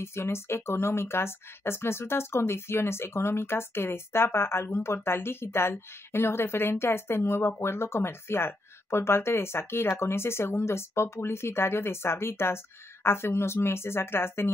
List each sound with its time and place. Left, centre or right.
0.0 s speech: left